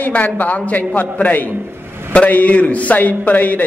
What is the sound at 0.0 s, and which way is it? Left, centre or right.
A man's voice, left.